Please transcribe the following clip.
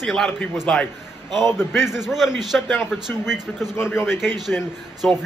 See a lot of people was like, oh, the business, we're going to be shut down for 2 weeks because we're going to be on vacation. So if